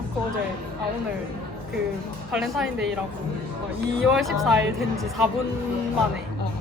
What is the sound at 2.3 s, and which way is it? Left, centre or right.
Speech, centre.